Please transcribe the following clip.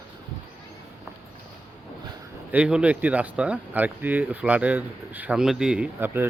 এই হলো একটি রাস্তা, আরেকটি ফ্ল্যাটের সামনে দিয়েই আপনার।